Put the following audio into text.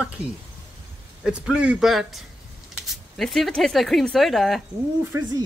It's blue, but... Let's see if it tastes like cream soda. Ooh, fizzy.